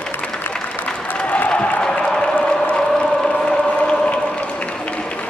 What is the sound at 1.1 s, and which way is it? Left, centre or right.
Applause, left.